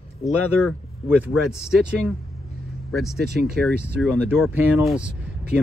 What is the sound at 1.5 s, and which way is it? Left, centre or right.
Speech, centre.